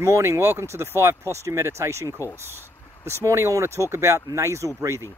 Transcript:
Morning, welcome to the 5 Posture Meditation course. This morning I want to talk about nasal breathing.